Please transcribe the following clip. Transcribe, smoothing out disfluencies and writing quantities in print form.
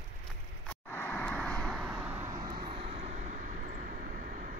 (no speech)